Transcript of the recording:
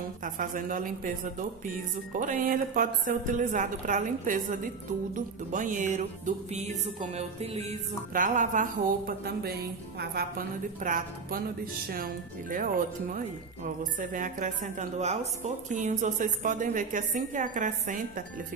Tá fazendo a limpeza do piso, porém ele pode ser utilizado para a limpeza de tudo, do banheiro, do piso, como eu utilizo, para lavar roupa também, lavar pano de prato, pano de chão, ele é ótimo aí. Ó, você vem acrescentando aos pouquinhos, vocês podem ver que assim que acrescenta, ele fica